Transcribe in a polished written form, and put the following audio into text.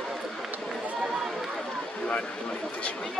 You are orientation.